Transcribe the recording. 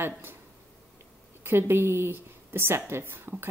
Could be deceptive. Okay.